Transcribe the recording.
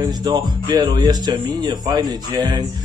Dopiero jeszcze minie fajny dzień.